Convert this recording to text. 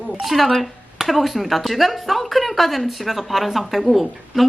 시작을 해보겠습니다. 지금 선크림까지는 집에서 바른 상태고 너무